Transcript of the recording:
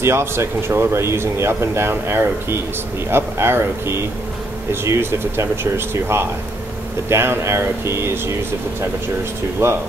The offset controller by using the up and down arrow keys. The up arrow key is used if the temperature is too high. The down arrow key is used if the temperature is too low.